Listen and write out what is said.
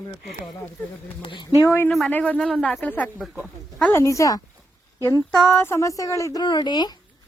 ನೀವು ಇನ್ನು ಮನೆಗೆ ಹೋದ್ಮೇಲೆ ಒಂದು ಆಕಳು ಸಾಕ್ಬೇಕು ಅಲ್ಲ, ನಿಜ. ಎಂತ ಸಮಸ್ಯೆಗಳಿದ್ರು ನೋಡಿ.